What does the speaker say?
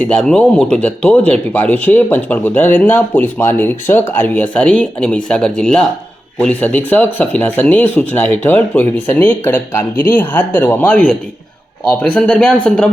દારૂનો મોટો જથ્થો ઝડપી પાડ્યો છે. પંચમહાલ ગોધરા રેન્જના પોલીસ મહાનિરીક્ષક આરવી અસારી અને મહીસાગર જિલ્લા પોલીસ અધિક્ષક સફીન હસનની સૂચના હેઠળ પ્રોહિબિશનની કડક કામગીરી હાથ ધરવામાં આવી હતી. ઓપરેશન દરમિયાન સંતરામ.